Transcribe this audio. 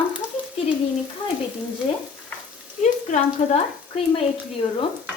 Hafif diriliğini kaybedince 100 gram kadar kıyma ekliyorum.